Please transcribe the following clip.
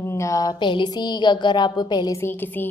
पहले से ही, अगर आप पहले से ही किसी